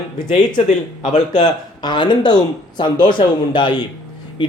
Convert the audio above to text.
വിജയിച്ചതിൽ അവൾക്ക് ആനന്ദവും സന്തോഷവുമുണ്ടായി.